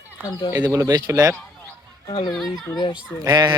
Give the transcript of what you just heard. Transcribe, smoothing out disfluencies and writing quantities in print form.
এই যে বলো বেস্ট প্লেয়ার। কালো ঘুরে আসছে। হ্যাঁ।